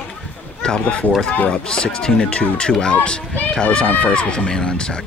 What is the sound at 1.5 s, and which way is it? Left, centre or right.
Speech, left.